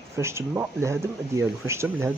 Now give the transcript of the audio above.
فاش تم الهدم ديالو، فاش تم الهدم.